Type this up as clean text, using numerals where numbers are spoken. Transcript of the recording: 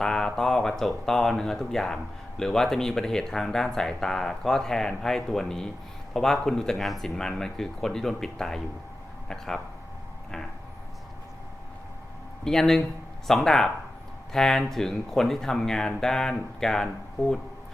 ตาต้อกระจกต้อเนื้อทุกอย่าง หรือว่าจะมีอุบัติเหตุทางด้านสายตาก็แทนไพ่ตัวนี้ เพราะว่าคุณดูจากงานศิลป์มันคือคนที่โดนปิดตาอยู่นะครับ อีกอันหนึ่งสองดาบแทนถึงคนที่ทำงานด้านการพูด